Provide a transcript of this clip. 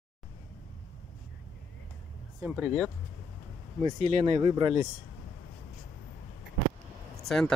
Всем привет! Мы с Еленой выбрались в центр.